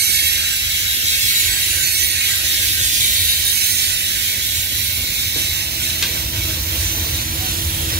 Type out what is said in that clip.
(no speech)